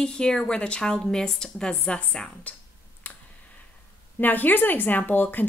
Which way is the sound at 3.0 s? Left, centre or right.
Left.